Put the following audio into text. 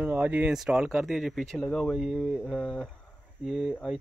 आज ये इंस्टॉल कर दिया, जो पीछे लगा हुआ है ये आई।